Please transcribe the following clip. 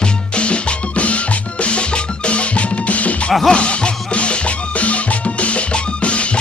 Ajá.